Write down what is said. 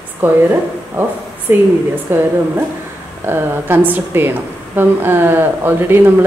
Square of same area square നമ്മൾ construct ചെയ്യണം. അപ്പം ഓൾറെഡി നമ്മൾ